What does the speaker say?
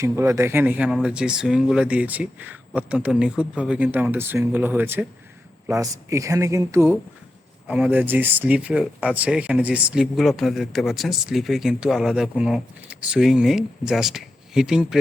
মেশিনগুলো দেখেন, এখানে আমরা যে সুইংগুলো দিয়েছি অত্যন্ত নিখুঁতভাবে কিন্তু আমাদের সুইংগুলো হয়েছে। প্লাস এখানে কিন্তু আমাদের যে স্লিপ আছে, এখানে যে স্লিপগুলো আপনারা দেখতে পাচ্ছেন, স্লিপে কিন্তু আলাদা কোনো সুইং নেই, জাস্ট হিটিং।